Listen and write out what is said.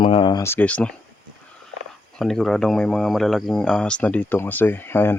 Mga ahas guys, no. Paniguradong may mga malalaking ahas na dito kasi ayan.